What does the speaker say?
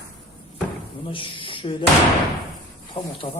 Bunu şöyle tam ortadan.